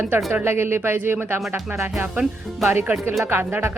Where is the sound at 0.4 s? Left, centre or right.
Right.